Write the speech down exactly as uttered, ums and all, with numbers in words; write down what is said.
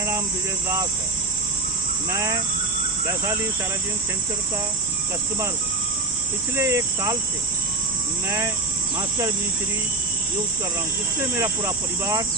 नाम विजय दास है। मैं वैशाली सैलाजिन सेंटर का कस्टमर हूँ। पिछले एक साल से मैं master B three use कर रहा हूँ, जिससे मेरा पूरा परिवार।